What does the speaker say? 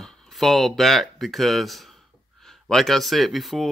Fall back because, like I said before,